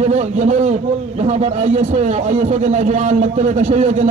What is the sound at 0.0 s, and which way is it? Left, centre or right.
A man's voice, right.